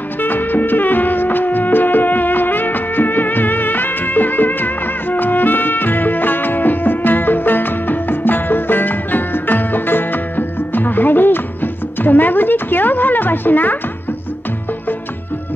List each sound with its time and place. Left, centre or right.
0.2 s music: left